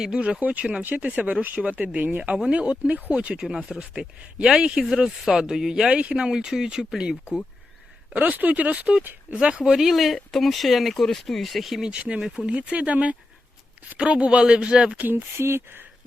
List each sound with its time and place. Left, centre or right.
0.0 s speech: centre
8.1 s speech: right; by 11.8 s centre
11.8 s speech: right
14.9 s speech: right
15.4 s speech: right